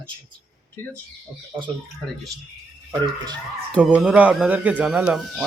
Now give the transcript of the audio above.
আছে। ঠিক আছে, ওকে, অসংখ্য হরে কৃষ্ণ। হরে কৃষ্ণ। তো বন্ধুরা, আপনাদেরকে জানালাম।